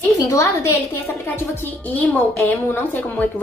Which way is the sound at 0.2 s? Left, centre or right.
Left.